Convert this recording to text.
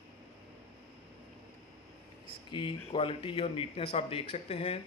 इसकी क्वालिटी और नीटनेस आप देख सकते हैं।